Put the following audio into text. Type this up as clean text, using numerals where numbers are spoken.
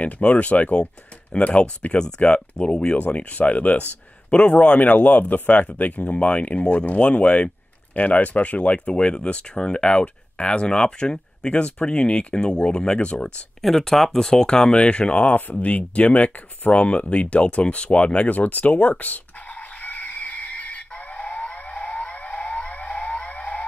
Motorcycle, and that helps because it's got little wheels on each side of this. But overall, I mean, I love the fact that they can combine in more than one way, and I especially like the way that this turned out as an option because it's pretty unique in the world of Megazords. And to top this whole combination off, the gimmick from the Delta Squad Megazord still works.